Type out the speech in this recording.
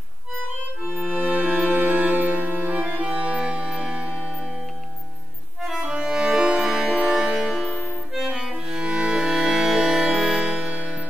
(no speech)